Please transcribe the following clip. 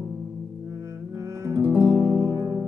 (no speech)